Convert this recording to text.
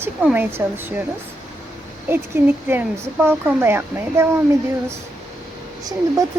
Çıkmamaya çalışıyoruz. Etkinliklerimizi balkonda yapmaya devam ediyoruz. Şimdi batı.